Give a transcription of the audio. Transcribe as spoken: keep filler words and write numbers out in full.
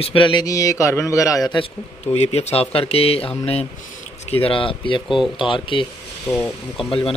इसमें ले जी ये कार्बन वगैरह आया था इसको, तो ये पीएफ साफ़ करके हमने इसकी ज़रा पीएफ को उतार के तो मुकम्मल जो है।